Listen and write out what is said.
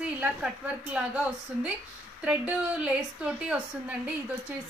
ఇలా cut work లాగా వస్తుంది, థ్రెడ్ లేస్ తోటి వస్తుందండి. ఇది వచ్చేసి.